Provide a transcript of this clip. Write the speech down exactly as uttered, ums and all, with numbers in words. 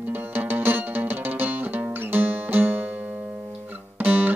(no speech)